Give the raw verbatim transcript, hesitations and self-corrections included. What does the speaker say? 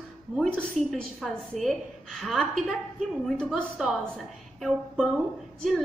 Muito simples de fazer, rápida e muito gostosa. É o pão de